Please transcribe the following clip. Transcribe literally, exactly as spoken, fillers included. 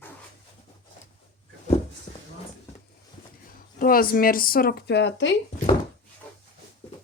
Розмір сорок п'ять.